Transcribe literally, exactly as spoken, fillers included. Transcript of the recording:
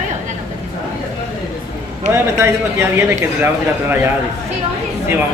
No, ya me está diciendo que ya viene, que si la vamos a ir a traer allá. Dice. Sí, vamos a ir. Sí, vamos.